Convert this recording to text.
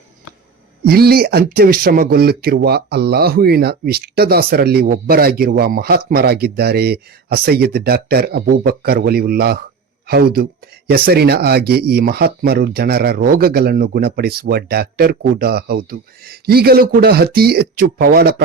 ಇಲ್ಲಿ ಅಂತ್ಯವಿಶ್ರಮಗೊಳ್ಳುತ್ತಿರುವ ಅಲ್ಲಾಹುವಿನ ಇಷ್ಟದಾಸರಲ್ಲಿ ಒಬ್ಬರಾಗಿರುವ ಮಹಾತ್ಮರಾಗಿದ್ದಾರೆ ಅಸಯ್ಯದ್ ಡಾಕ್ಟರ್ ಅಬೂಬಕ್ಕರ್ ವಲಿಯುಲ್ಲಾಹ್. ಹೌದು, ಹೆಸರಿನ ಹಾಗೆ ಈ ಮಹಾತ್ಮರು ಜನರ ರೋಗಗಳನ್ನು ಗುಣಪಡಿಸುವ ಡಾಕ್ಟರ್ ಕೂಡ ಹೌದು. ಈಗಲೂ ಕೂಡ ಅತಿ ಹೆಚ್ಚು ಪವಾಡ.